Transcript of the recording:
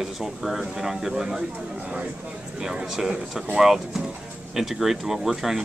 His whole career and been on Goodwin. You know, it took a while to integrate to what we're trying to